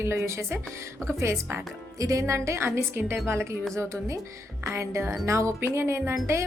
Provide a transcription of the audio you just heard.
Use చేసే ఒక face pack. ఇదేంటంటే అన్ని స్కిన్ టైప్ వాళ్ళకి యూజ్ అవుతుంది. అండ్ నా ఒపీనియన్ ఏంటంటే